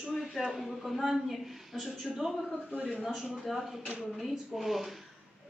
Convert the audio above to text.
Чуєте у виконанні наших чудових акторів нашого театру Кагарлицького.